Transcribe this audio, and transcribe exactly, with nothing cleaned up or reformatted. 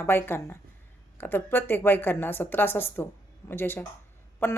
बायकांना. का तर प्रत्येक बायकांना असा त्रास असतो, म्हणजे अशा पन्नास.